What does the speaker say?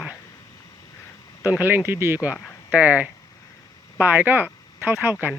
ต้นคันเร่งที่ดีกว่า แต่ ปลายก็เท่าๆกัน